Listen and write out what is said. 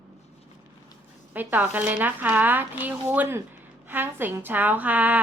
ไปต่อกันเลยนะคะที่หุ้นห้างเส็งเช้าค่ะ